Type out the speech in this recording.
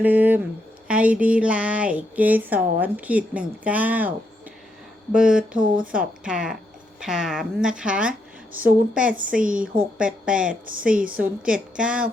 ลืม ID Line เกสร-19 เบอร์โทรสอบถามนะคะ 0846884079